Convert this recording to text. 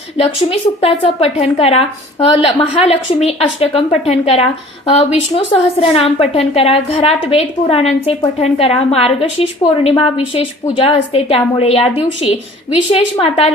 लक्ष्मी सुक्ताचं पठण करा, महालक्ष्मी अष्टकम पठण करा, विष्णू सहस्रनाम पठण करा, घरात वेद पुराणांचे पठण करा. मार्गशीर्ष पौर्णिमा विशेष पूजा असते, त्यामुळे या दिवशी विशेष माता.